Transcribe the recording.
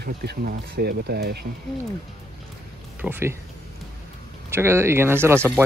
Ott is van átszélbe teljesen. Profi. Csak igen, ezzel az a baj,